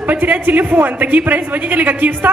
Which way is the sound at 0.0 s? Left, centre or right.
Right.